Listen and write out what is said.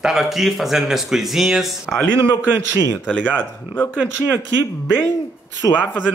Tava aqui fazendo minhas coisinhas, ali no meu cantinho, tá ligado? No meu cantinho aqui, bem suave, fazendo